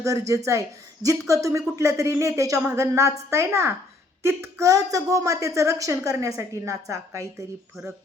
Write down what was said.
गरजेचं आहे. जितकं तुम्ही कुठल्या तरी नेत्याच्या मागं नाचताय ना, तितकंच गोमातेचं रक्षण करण्यासाठी नाचा, काहीतरी फरक.